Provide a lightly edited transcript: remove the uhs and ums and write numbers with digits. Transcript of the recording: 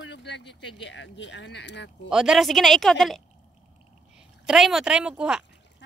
Hulog lagi kay gi ana nako. O dara, sige na ikaw dali. Try mo kuha.